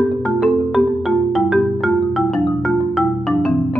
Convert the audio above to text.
(no speech)